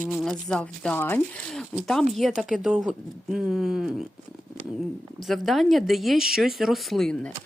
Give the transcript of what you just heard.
завдань. Там є таке завдання, де є щось рослинне.